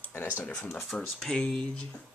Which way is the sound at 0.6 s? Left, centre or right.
Left.